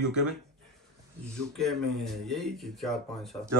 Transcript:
UK में? UK में यही 4-5 साल।